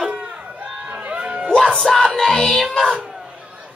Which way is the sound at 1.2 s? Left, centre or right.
Right.